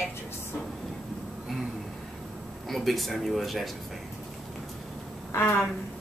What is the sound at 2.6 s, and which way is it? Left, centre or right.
Speech, centre.